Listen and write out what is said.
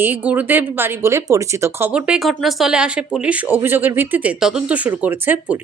গুরুদেব বাড়ি বলে পরিচিত। খবর পেয়ে ঘটনাস্থলে আসে পুলিশ। অভিযোগের ভিত্তিতে তদন্ত শুরু করেছে পুলিশ।